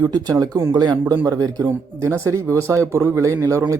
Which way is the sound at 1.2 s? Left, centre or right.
Right.